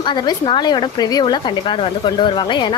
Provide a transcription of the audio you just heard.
Otherwise நாளையோட ப்ரிவியூவில் கண்டிப்பாக அதை வந்து கொண்டு வருவாங்க. ஏன்னா